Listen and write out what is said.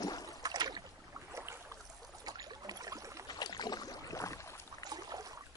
(no speech)